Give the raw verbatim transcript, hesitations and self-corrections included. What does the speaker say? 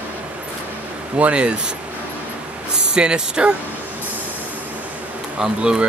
One is Sinister on Blu-ray.